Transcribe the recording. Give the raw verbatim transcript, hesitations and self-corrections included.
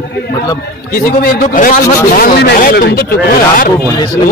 मतलब किसी को भी एक दो किलो माल मत माल नहीं बेचने। तुम तो चुप रहो यार। आपको बेचने।